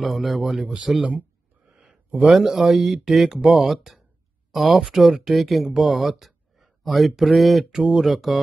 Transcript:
Alaihi Wasallam. When I take bath, after taking bath, I pray 2 rakat.